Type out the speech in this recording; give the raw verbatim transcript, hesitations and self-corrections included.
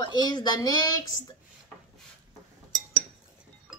Is the next.